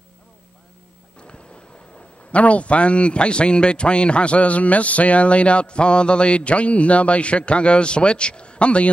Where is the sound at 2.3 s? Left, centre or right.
Left.